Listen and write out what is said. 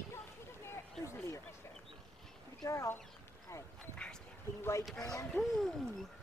Who's Liz? Pretty girl. Hey, can you wave to Gran? Ooh.